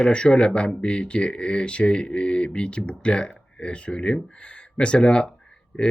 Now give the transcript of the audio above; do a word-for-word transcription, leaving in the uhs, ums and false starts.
Şöyle ben bir iki şey, bir iki bukle söyleyeyim. Mesela.